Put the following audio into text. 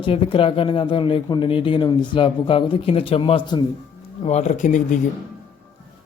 చేతి క్రాక్ అనేది అంతగా లేకుండా నీట్గానే ఉంది స్లాబ్. కాకపోతే కింద చెమ్మ వస్తుంది, వాటర్ కిందికి దిగి.